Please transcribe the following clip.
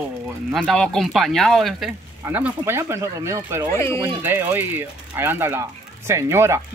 No andaba acompañado de usted. Andamos acompañados, pero nosotros mismos, pero hoy, como dice usted, hoy ahí anda la señora.